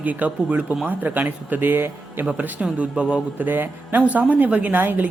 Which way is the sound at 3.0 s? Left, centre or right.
Right.